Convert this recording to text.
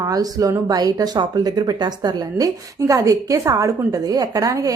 మాల్స్లోను బయట షాపుల దగ్గర పెట్టేస్తారులేండి. ఇంకా అది ఎక్కేసి ఆడుకుంటుంది. ఎక్కడానికి.